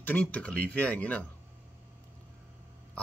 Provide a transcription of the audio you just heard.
इतनी तकलीफें आएंगी ना।